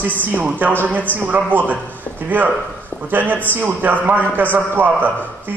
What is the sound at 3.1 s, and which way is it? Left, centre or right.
A man's voice, right.